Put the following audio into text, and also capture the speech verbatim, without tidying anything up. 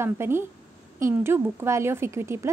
Company into book value of equity plus.